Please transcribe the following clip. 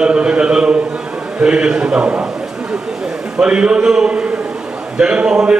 కృతజ్ఞతలు తెలియజేసుకుంటా ఉన్నా. మరి ఈరోజు జగన్మోహన్ రెడ్డి.